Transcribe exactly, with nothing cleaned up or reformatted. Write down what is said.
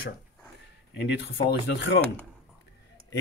In dit geval is dat Groen.